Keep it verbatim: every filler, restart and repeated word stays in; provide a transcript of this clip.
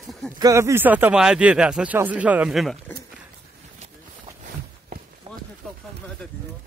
Qaqa bir saat da mənə deyirsən, çasmışam mən.